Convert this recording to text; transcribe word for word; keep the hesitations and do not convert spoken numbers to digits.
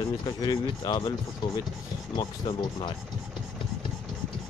Den vi skal kjøre ut er vel for så vidt maks den båten her.